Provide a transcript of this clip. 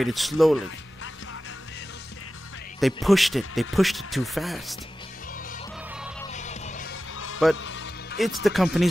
Slowly. They pushed it. They pushed it too fast. But it's the company's